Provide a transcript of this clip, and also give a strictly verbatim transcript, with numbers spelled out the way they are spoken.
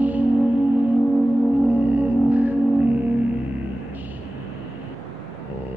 (no speech)